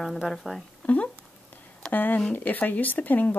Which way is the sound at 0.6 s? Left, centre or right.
Centre.